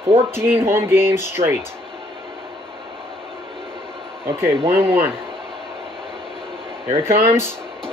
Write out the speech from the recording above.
14 home games straight. Okay, 1-1. Here it comes.